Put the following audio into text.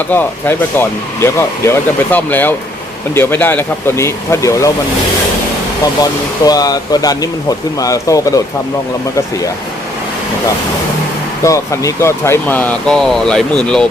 ก็ใช้ไปก่อน เดี๋ยวก็จะไปซ่อมแล้ว มันเดี๋ยวไม่ได้แล้วครับตัวนี้ ถ้าเดี๋ยวแล้วมัน พอบอลตัวดันนี้มันหดขึ้นมาโซ่กระโดดข้ามร่องแล้วมันก็เสีย นะครับ ก็คันนี้ก็ใช้มาก็หลายหมื่นโล